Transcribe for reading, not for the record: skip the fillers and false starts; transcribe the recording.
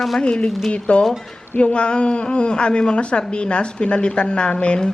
Mahilig dito. Yung ang aming mga sardinas, pinalitan namin.